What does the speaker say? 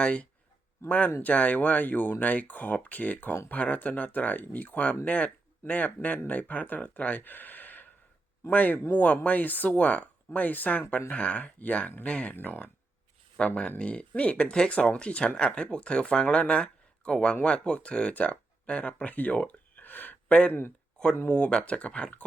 มั่นใจว่าอยู่ในขอบเขตของพระรัตนตรัย มีความแนบแน่นในพระรัตนตรัย ไม่มั่วไม่ซั่วไม่สร้างปัญหาอย่างแน่นอน ประมาณนี้ นี่เป็นเทค2ที่ฉันอัดให้พวกเธอฟังแล้วนะ ก็หวังว่าพวกเธอจะได้รับประโยชน์ เป็นคนมูแบบจักรพรรดิ